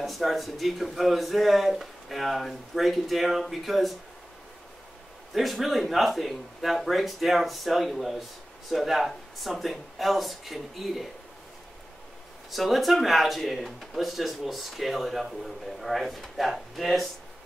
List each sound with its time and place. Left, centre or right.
0.0 s speech: centre
5.3 s speech: centre
12.4 s speech: centre